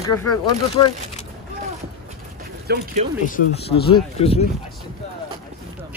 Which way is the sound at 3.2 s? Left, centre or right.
Left.